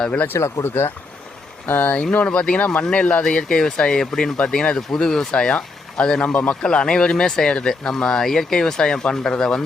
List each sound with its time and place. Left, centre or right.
0.3 s speech: left
1.6 s speech: left
2.0 s speech: left
3.2 s speech: centre
6.2 s speech: left
6.6 s speech: centre